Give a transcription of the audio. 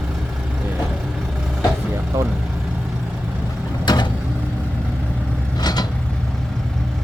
นี่ เสียต้น